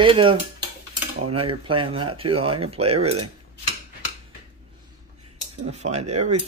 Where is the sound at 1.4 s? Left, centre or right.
Centre.